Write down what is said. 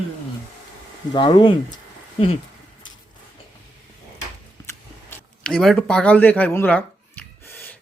দারুণ। এবার একটু পাকাল দিয়ে খাই বন্ধুরা।